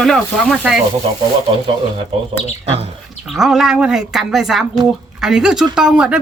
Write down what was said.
เลี้ยวสองมาใส่ ต่อสองสองต่อว่าต่อสองสองเออต่อสองสองเลย เอาล่างมันให้กันไว้สามคู่อันนี้คือชุดตองวดเด้อ